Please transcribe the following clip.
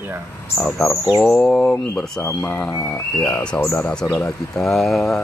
Altar Kong bersama ya saudara-saudara kita.